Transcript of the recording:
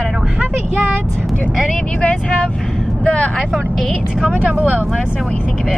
I don't have it yet. Do any of you guys have the iPhone 8? Comment down below and let us know what you think of it.